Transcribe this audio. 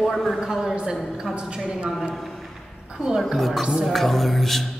Warmer colors and concentrating on the cooler colors. The cool colors.